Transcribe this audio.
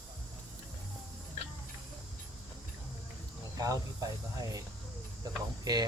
รองเท้าที่ไปก็ให้เจ้าของเพ